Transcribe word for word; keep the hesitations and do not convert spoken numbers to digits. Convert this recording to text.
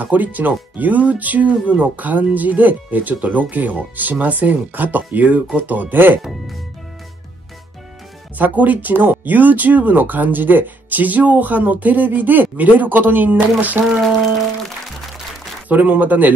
サコリッチの YouTube の感じで、えちょっとロケをしませんかということで、サコリッチの YouTube の感じで地上波のテレビで見れることになりました。それもまたね、